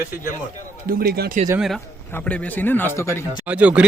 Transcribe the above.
ડુંગળી ગાંઠિયા જમેરા, આપણે બેસીને નાસ્તો કરી. આ જો.